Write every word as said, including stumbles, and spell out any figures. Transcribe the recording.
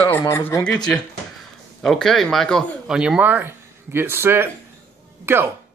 Oh, Mama's gonna get you. Okay, Michael, on your mark, get set, go.